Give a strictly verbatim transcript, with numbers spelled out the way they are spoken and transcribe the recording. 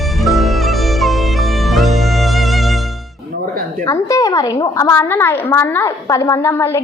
అన్న వరకు అంతే. అంతే మరి. నువ్వు మా అన్న నా మా అన్న పది మంది అమ్మాయిల.